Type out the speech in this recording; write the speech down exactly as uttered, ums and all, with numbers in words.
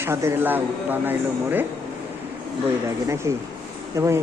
সাধের লাউ বানাইলো মোরে বৈরাগী নাকি? এবং।